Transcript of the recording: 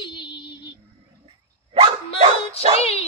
Moochie.